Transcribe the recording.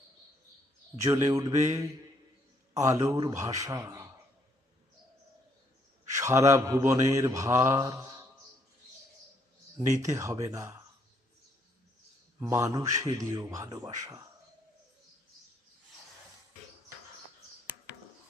জ্বলে উঠবে আলোর ভাষা, সারা ভুবনের ভার নিতে হবে না, মানুষে দিও ভালোবাসা।